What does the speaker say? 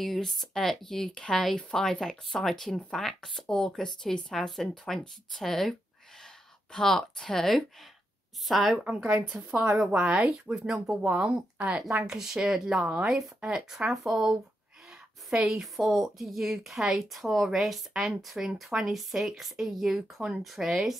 News UK 5 Exciting Facts, August 2022, part 2. So I'm going to fire away with number 1, Lancashire Live, travel fee for the UK tourists entering 26 EU countries.